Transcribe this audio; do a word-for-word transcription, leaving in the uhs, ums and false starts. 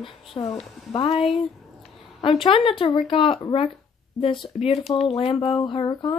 So, bye. I'm trying not to wreck, wreck this beautiful Lambo Huracan.